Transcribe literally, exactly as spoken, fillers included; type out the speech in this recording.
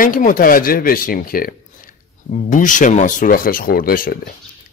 اینکه متوجه بشیم که بوش ما سوراخش خورده شده.